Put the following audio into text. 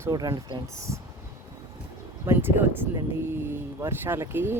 చూడండి ఫ్రెండ్స్, మంచిగా వచ్చిందండి ఈ వర్షాలకి.